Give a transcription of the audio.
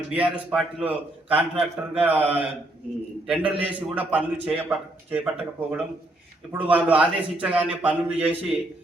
BRS పార్టీలో కాంట్రాక్టర్గా టెండర్లు వేసి కూడా పనులు చేపట్టకపోవడం, ఇప్పుడు వాళ్ళు ఆదేశించగానే పనులు చేసి.